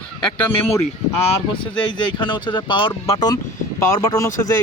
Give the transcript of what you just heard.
একটা মেমোরি। আর হচ্ছে যে এই যে এখানে হচ্ছে যে পাওয়ার বাটন হচ্ছে যে।